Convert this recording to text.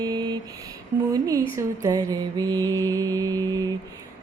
ಮುನಿಸುತ್ತರವೇ.